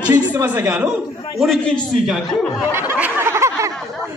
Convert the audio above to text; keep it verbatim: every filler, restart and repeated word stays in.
Ikkinchisi emas ekan u, o'n ikkinchisi ekan-ku.